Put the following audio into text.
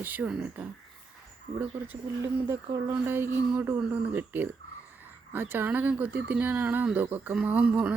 പശുവാണ് കേട്ടോ. ഇവിടെ കുറച്ച് പുല്ലും ഇതൊക്കെ ഉള്ളതുകൊണ്ടായിരിക്കും ഇങ്ങോട്ട് കൊണ്ടുവന്ന് കെട്ടിയത്. ആ ചാണകം കൊത്തി തിന്നാനാണോ എന്തോ കൊക്കമാവൻ പോണത്.